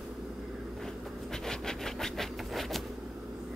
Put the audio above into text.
(no speech)